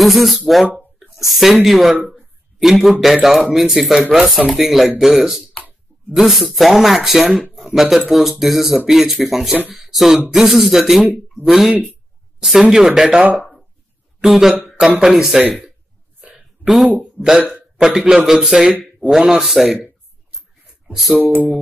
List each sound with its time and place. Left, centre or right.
0.0 s a man's voice: centre
13.2 s speech: right
14.2 s a man's voice: centre
16.6 s speech: centre
17.4 s speech: right
17.7 s a man's voice: centre
20.9 s speech: centre